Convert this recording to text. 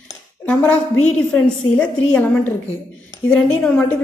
Number of B difference சியில் three element இருக்குது. இது ரெண்டையும் நம்ம மல்டிப்ளை.